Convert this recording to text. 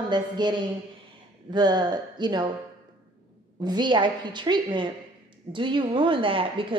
That's getting the, VIP treatment, do you ruin that because